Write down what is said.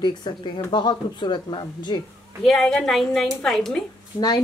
देख सकते हैं, बहुत खूबसूरत मैम जी। ये आएगा 995 में। 9।